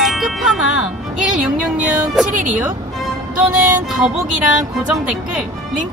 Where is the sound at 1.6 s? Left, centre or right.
Centre.